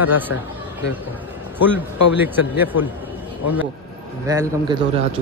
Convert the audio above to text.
रस है, देखो फुल पब्लिक चल रही है फुल। और मैं welcome के दौरे आ चुका।